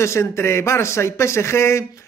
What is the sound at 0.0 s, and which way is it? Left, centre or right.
Speech, left.